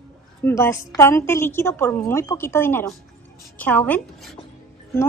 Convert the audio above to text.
Bastante líquido por muy poquito dinero. Calvin. No.